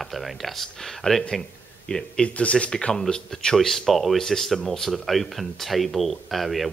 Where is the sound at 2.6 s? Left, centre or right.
Centre.